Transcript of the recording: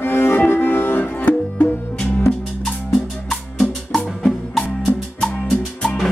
(no speech)